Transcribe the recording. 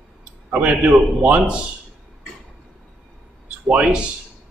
I'm going to do it once, twice.